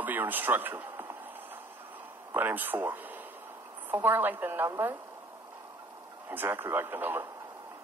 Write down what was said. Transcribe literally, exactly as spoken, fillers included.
I'll be your instructor. My name's Four. Four, like the number? Exactly like the number.